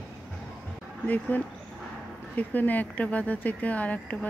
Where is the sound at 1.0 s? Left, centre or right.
Left.